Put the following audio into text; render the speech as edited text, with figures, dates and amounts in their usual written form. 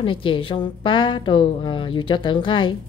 No ces zoo pab rau yus cov tawv nqaij.